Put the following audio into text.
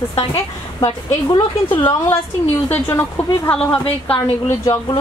থাকে, বাট এগুলো কিন্তু লং লাস্টিং ইউজের জন্য খুবই ভালো হবে, কারণ এগুলো জগগুলো।